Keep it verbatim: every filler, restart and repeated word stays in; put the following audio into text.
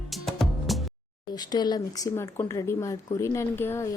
ಎಷ್ಟು ಎಲ್ಲ ಮಿಕ್ಸಿ ಮಾಡ್ಕೊಂಡು ರೆಡಿ ಮಾಡ್ಕೊರಿ. ನನಗೆ.